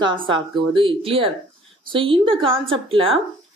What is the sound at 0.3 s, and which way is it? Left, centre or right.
A woman's voice, right.